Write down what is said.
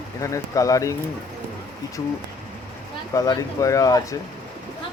এখানে কালারিং, কিছু কালারিং পায়রা আছে।